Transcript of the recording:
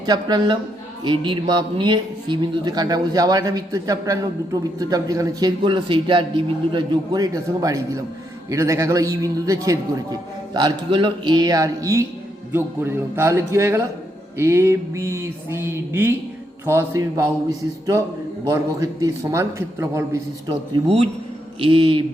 চাপ টানলাম, এডির মাপ নিয়ে সি বিন্দুতে কাটা বসে আবার একটা বৃত্তচাপ টানলাম, দুটো বৃত্তচাপ যেখানে ছেদ করলো সেইটা আর ডি বিন্দুটা যোগ করে এটার সঙ্গে বাড়িয়ে দিলাম। এটা দেখা গেল ই বিন্দুতে ছেদ করেছে। তার কী করলাম, এ আর ই যোগ করে দিলাম, তাহলে কী হয়ে গেল ABCD 6 semi বাহু বিশিষ্ট বর্গক্ষেত্রের সমান ক্ষেত্রফল বিশিষ্ট ত্রিভুজ এ।